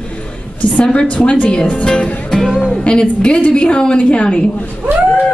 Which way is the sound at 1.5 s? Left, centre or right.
Left.